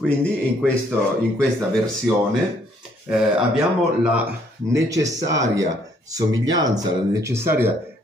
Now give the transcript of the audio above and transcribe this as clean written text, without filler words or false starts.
Quindi in questa versione abbiamo la necessaria somiglianza, la necessaria